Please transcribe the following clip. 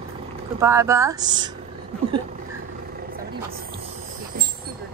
Goodbye, bus. Somebody was.